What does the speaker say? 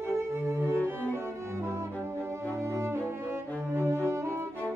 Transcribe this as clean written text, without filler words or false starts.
(no speech)